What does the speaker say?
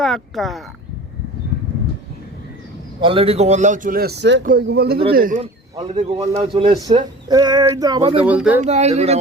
কাকা। অলরেডি গোপালদাও চলে এসছে। কই গোপাল দা? বন্ধুরা দেখুন, অলরেডি গোপালদাও চলে এসছে। এই তো আমাদের বলতে বলতে গোপালদা এসে দেখুন।